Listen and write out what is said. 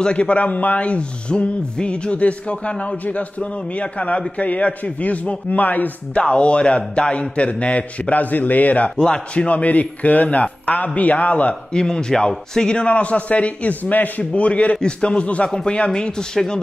Aqui para mais um vídeo desse que é o canal de gastronomia canábica e ativismo mais da hora da internet brasileira, latino-americana, abiala e mundial. Seguindo na nossa série Smash Burger, estamos nos acompanhamentos, chegando